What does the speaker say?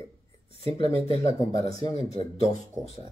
Simplemente es la comparación entre dos cosas.